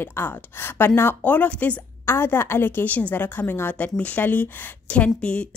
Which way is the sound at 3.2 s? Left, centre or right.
Left.